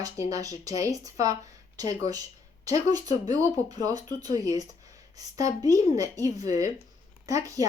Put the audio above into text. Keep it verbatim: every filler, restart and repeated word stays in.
Właśnie narzeczeństwa, czegoś, czegoś, co było po prostu, co jest stabilne i wy, tak.